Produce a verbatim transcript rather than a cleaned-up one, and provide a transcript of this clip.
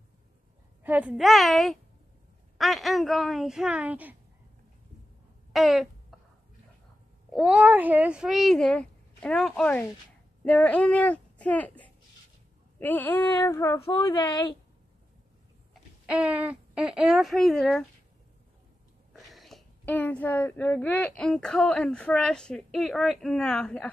So today, I am going to try a Warheads freezer, and don't worry, they were in there since, they were in there for a full day, and, and in our freezer, and so they're good and cold and fresh to eat right now.